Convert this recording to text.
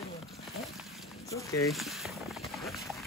It's okay.